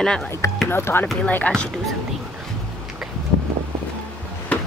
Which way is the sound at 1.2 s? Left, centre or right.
Left.